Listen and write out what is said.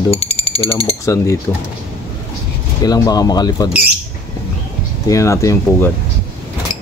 Kailangan buksan dito. Kailangan baka makalipad yan. Tingnan natin yung pugad.